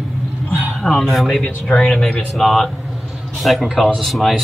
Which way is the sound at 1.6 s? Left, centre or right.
Centre.